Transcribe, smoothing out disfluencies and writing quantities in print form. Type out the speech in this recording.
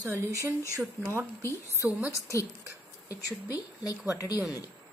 Solution should not be so much thick. It should be like watery only.